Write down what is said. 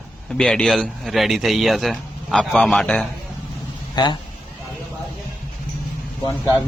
બે DL ready થઈ ગયા છે આપવા માટે. હે, કોણ?